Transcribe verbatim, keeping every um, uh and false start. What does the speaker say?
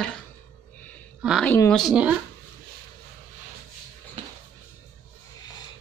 Ah, ingusnya.